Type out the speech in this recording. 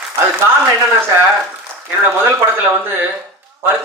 அது காரணம் என்னன்னா சார், என்னோட முதல் படத்தில் வந்து.